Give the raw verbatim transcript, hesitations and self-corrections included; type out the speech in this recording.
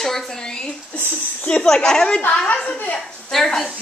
Shorts underneath. She's like, I haven't. They're just.